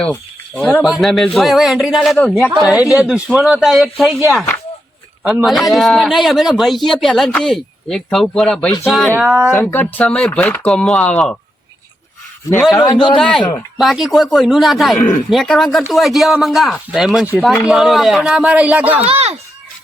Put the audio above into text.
હવે પગ ના મેલતો. ઓય, હવે એન્ટ્રી ના લેતો નેકળ. એ બે દુશ્મનો હતા, એક થઈ ગયા અને મને અલ્યા, દુશ્મન નહીં, અમે તો ભાઈ છીએ પહેલાથી. એક થવું પડે ભાઈ છે. સંકટ સમય ભાઈ જ કોમમાં આવે. લોહી લોહીનું થાય, બાકી કોઈ કોઈનું ના થાય. નેકરવાનું કરતું હોય જેવા મંગા. ડાયમંડ છેતરી બાકી હવે માર્યો લ્યા. ના અમારા ઇલાકા.